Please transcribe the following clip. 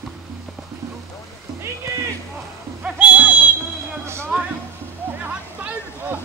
Er hat einen Ball getroffen!